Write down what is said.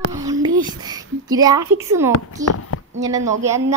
Graphics നോക്കി ഇങ്ങനെ നോക്കി.